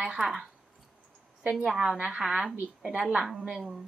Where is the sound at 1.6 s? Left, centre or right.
Centre.